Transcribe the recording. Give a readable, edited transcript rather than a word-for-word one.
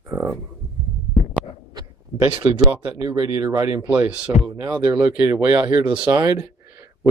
Basically drop that new radiator right in place. So now they're located way out here to the side.